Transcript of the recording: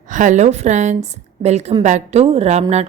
Hello friends, welcome back to Ramnad.